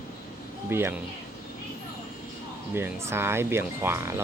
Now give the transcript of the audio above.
เบี่ยง เบี่ยงซ้ายเบี่ยงขวาเรา